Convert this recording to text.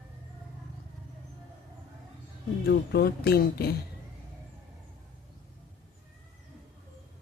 দুটো, তিনটে।